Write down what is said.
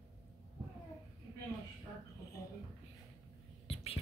You're being a start about it.